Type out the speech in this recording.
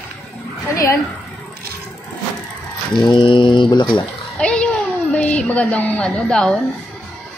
Ano yan? Yung bulaklak. Ayan yung may magandang ano, dahon.